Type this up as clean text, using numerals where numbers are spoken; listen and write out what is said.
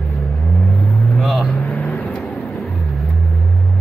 No.